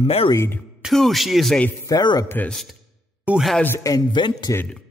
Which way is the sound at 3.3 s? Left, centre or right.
Right.